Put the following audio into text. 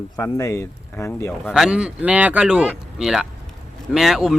ฝันได้หางเดียวครับ ฝันแม่ก็ลูกนี่ล่ะ แม่อุ้ม